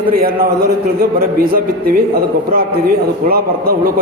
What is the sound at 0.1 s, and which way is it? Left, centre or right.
A man's voice, right.